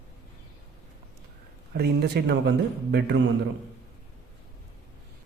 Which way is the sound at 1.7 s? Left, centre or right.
Right.